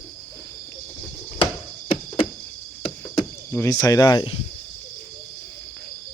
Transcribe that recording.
ดูนี้ใส่ได้